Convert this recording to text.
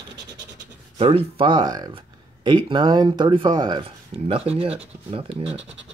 35. 8, 9, 35. Nothing yet. Nothing yet.